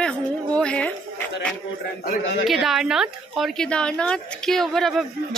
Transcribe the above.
मैं हूँ वो है केदारनाथ, और केदारनाथ के ऊपर अब।